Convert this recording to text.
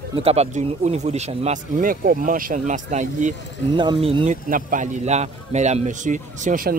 Nou kapab di nou o nivo de Channmas, men kòman Channmas la ye nan minit n ap pale la, medam, mesye, se yon Channmas.